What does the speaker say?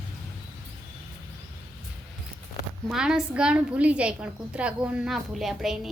માણસ ગણ ભૂલી જાય પણ કૂતરા ગણ ના ભૂલે. આપણે એને.